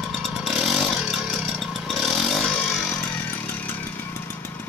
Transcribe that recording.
(no speech)